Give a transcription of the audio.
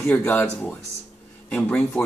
Hear God's voice and bring forth.